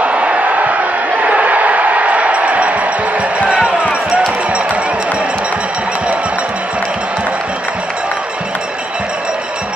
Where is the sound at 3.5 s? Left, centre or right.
Right.